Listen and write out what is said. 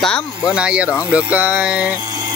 8, bữa nay giai đoạn được.